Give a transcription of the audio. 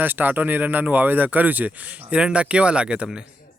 સ્ટાર્ટોન એરંડાનું વાવેતર કર્યું છે, એરંડા કેવા લાગે તમને?